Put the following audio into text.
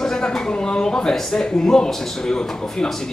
Presenta qui con una nuova veste, un nuovo sensore ottico fino a 16